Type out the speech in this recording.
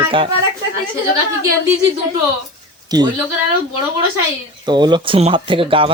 আর সেজো কাকি কে দিয়েছি দুটো। কি? ওই লোকের আরো বড় বড় সাইজ। তো ও লোক তো মার থেকে গা।